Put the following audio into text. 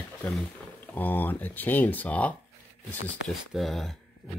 Them on a chainsaw. This is just an